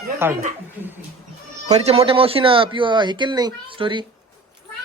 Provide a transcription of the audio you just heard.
काढलं. परीच्या मोठ्या मावशीनं हे केलं नाही स्टोरी.